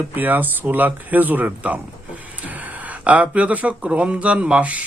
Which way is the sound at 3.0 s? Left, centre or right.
Right.